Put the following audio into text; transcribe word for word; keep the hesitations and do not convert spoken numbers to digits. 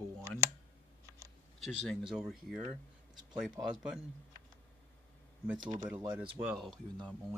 One. What's interesting is over here, this play pause button emits a little bit of light as well, even though I'm only